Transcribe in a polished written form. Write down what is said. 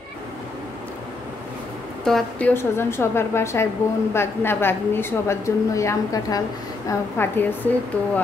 তো আত্মীয় স্বজন সবার বাসায় বোন বাগনা বাগনি সবার জন্যই আম কাঁঠাল পাঠিয়েছে। তো।